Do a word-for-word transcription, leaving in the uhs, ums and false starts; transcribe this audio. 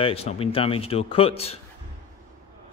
It's not been damaged or cut.